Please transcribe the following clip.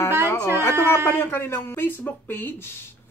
Banchan. Oo. Ito nga pala yung kanilang Facebook page.